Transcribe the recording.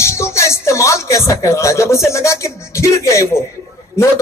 रिश्तों का इस्तेमाल कैसा करता है। जब उसे लगा कि घिर गए वो। नो।